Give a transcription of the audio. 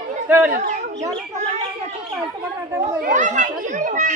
चल।